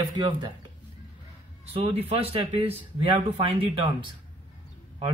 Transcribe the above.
Of that. So the first step is we have to find the terms.